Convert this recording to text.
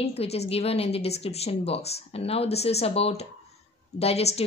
Link which is given in the description box. And now this is about digestive.